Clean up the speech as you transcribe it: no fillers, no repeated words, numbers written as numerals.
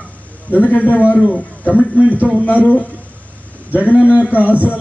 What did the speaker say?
ఎందుకంటే వారు కమిట్మెంట్తో ఉన్నారు. జగనన్న యొక్క ఆశయాలు.